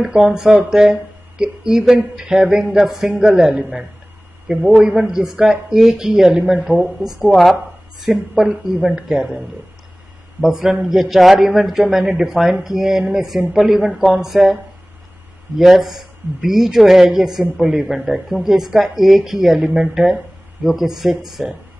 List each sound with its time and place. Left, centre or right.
0.1 s speech: centre
4.5 s a man's voice: right
5.0 s speech: centre
8.0 s speech: centre
15.5 s speech: centre